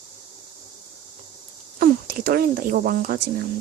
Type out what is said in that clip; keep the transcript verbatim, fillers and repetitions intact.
어머, 되게 떨린다. 이거 망가지면 안